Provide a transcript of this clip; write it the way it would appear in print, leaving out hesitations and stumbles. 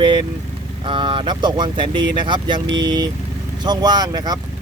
เวณ น้ำตกวังแสนดีนะครับ ยังมีช่องว่างนะครับ